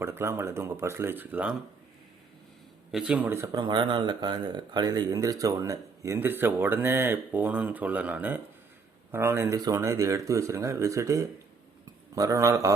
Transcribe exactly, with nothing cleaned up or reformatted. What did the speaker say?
படுக்கலாம் அல்லது உங்கள் பர்ஸில் வச்சுக்கலாம். வச்சு முடிச்ச அப்புறம் மறுநாளில் கா காலையில் எந்திரிச்ச உடனே எந்திரிச்ச உடனே போகணுன்னு சொல்ல நான். மறுநாள் எந்திரிச்ச உடனே இதை எடுத்து வச்சுருங்க. வச்சுட்டு மறுநாள்.